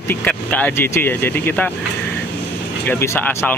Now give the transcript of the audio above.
Tiket KAJJ ya, jadi kita nggak bisa asal